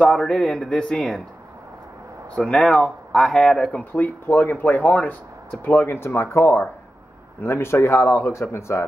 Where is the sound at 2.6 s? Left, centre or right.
Centre.